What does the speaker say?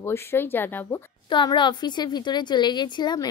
অবশ্যই জানাবো। তো আমরা অফিসের ভিতরে চলে গেছিলাম।